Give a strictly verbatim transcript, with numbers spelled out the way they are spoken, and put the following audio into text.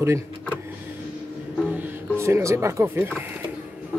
Pudding. As soon as it back off you.